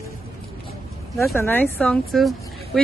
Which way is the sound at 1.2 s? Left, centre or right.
Centre.